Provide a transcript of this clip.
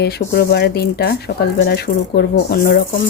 শুক্রবার দিনটা সকালবেলা শুরু করব অন্যরকম।